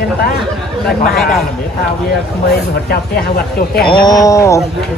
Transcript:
តាតែគាត់ថារបៀបថាវាក្មេងរត់ចោលផ្ទះហើយវត្តចូលផ្ទះ អូ។